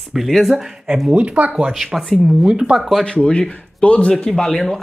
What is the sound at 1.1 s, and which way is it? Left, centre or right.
Speech, right.